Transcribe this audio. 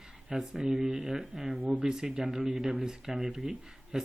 ఇది OBC, general, EWC క్యాండిడేట్కి.